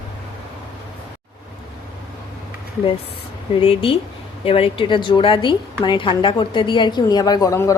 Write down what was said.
ব্যাস রেডি। এবার একটু এটা জোড়া দিই, মানে ঠান্ডা করতে দিই আর কি, উনি আবার গরম গরম।